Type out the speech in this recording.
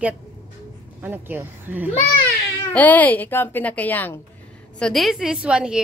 Get ano Q? Hey, ikaw ang pinakayang. So this is one here.